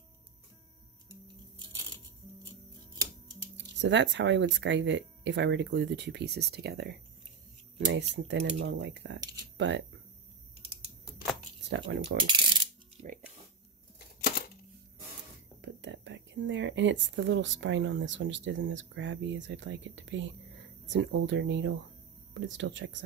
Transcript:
So that's how I would skive it if I were to glue the two pieces together. Nice and thin and long like that. But it's not what I'm going for right now. Put that back in there. And it's the little spine on this one just isn't as grabby as I'd like it to be. It's an older needle, but it still checks out.